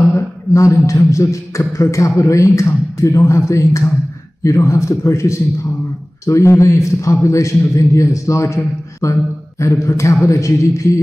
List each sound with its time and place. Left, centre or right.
0.1 s speech: left